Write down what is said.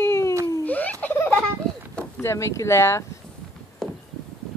Does that make you laugh?